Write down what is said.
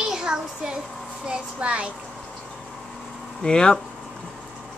Houses is like. Yep.